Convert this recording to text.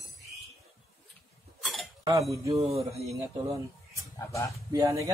Ah, bujur, ingat ulun. Apa? Biar nih kan.